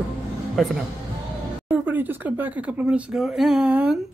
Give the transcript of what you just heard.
Bye for now. Everybody, just got back a couple of minutes ago, and